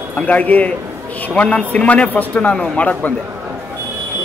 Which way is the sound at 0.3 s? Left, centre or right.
Left.